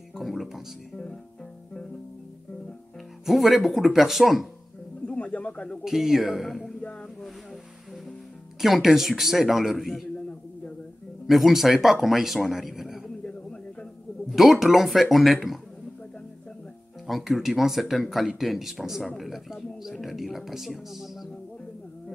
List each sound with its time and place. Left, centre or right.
0.1 s music: centre
3.3 s speech: centre
5.0 s bird: left
5.9 s speech: centre
6.8 s a sound: left
8.5 s speech: centre
11.2 s speech: centre
13.2 s a sound: centre
14.3 s speech: centre
17.1 s speech: centre